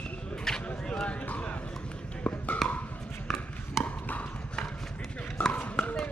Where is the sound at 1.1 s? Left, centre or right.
Left.